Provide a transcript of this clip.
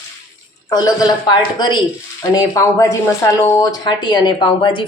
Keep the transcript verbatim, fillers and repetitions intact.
અલગ અલગ પાર્ટ કરી અને પાઉંભાજી મસાલો છાંટી અને પાઉંભાજી.